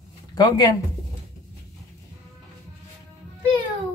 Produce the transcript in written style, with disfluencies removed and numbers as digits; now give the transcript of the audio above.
Go again. Pew.